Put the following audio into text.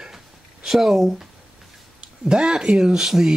So that is the